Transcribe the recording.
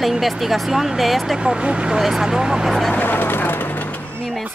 La investigación de este corrupto desalojo que se ha llevado a cabo. Mi mensaje.